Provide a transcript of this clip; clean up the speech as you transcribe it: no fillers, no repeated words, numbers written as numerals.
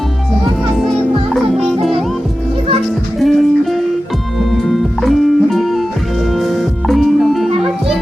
এখানে থাকবে, ওখানে থাকবে, এখানে। ঠিক আছে। তারপর কি?